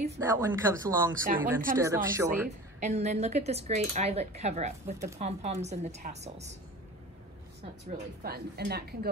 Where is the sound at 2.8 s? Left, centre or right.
Right.